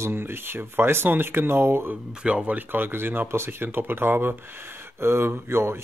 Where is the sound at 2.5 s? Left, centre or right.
Right.